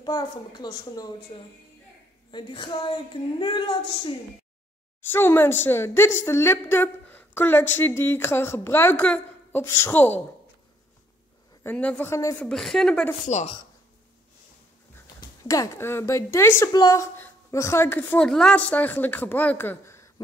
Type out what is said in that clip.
Paar van mijn klasgenoten. En die ga ik nu laten zien. Zo mensen, dit is de lipdub collectie die ik ga gebruiken op school. En dan we gaan even beginnen bij de vlag. Kijk, bij deze vlag ga ik het voor het laatst eigenlijk gebruiken.